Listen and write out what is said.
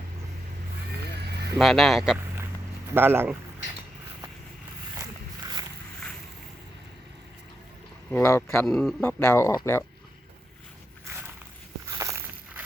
บาร์หน้ากับ บาร์หลัง ของเราขันน็อกดาวน์ออกแล้ว